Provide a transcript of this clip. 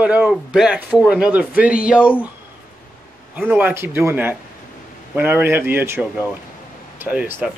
Back for another video. I don't know why I keep doing that when I already have the intro going. I tell you to stop.